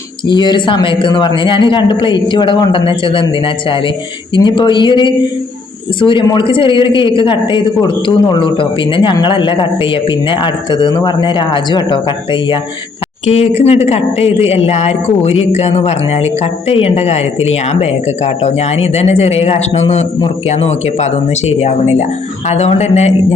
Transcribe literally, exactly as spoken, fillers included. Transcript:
ഈ ഒരു സമയത്ത് എന്ന് പറഞ്ഞാൽ ഞാൻ രണ്ട് പ്ലേറ്റ് ഇവിടെ കൊണ്ടുവന്ന് വെച്ചത് എന്തിനാ വെച്ചാൽ, ഇനിയിപ്പോൾ ഈ ഒരു സൂര്യമോൾക്ക് ചെറിയൊരു കേക്ക് കട്ട് ചെയ്ത് കൊടുത്തു എന്നുള്ളൂ കേട്ടോ. പിന്നെ ഞങ്ങളല്ല കട്ട് ചെയ്യുക, പിന്നെ അടുത്തത് എന്ന് പറഞ്ഞാൽ രാജു കേട്ടോ കട്ട് ചെയ്യുക. കേക്ക് ഇങ്ങോട്ട് കട്ട് ചെയ്ത് എല്ലാവർക്കും ഓരി വെക്കുക എന്ന് പറഞ്ഞാൽ കട്ട് ചെയ്യേണ്ട കാര്യത്തിൽ ഞാൻ ബാക്കൊക്കെ കേട്ടോ. ഞാൻ ഇതന്നെ ചെറിയ കഷ്ണം ഒന്ന് മുറിക്കാൻ നോക്കിയപ്പോൾ അതൊന്നും ശരിയാവണില്ല. അതുകൊണ്ട് തന്നെ.